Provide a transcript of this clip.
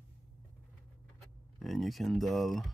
And you can dial.